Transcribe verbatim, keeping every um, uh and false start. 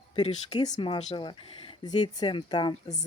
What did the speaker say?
Пиріжки смажила з яйцем та з.